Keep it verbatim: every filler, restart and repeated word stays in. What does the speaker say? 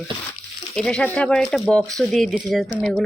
এটার সাথে আবার একটা বক্সও দিয়ে দিছে, যাতে তুমি এগুলো।